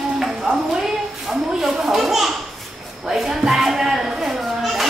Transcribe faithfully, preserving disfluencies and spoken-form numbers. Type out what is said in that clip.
Mình bỏ muối, bỏ muối vô cái hũ, quậy cho nó tan ra rồi cái để.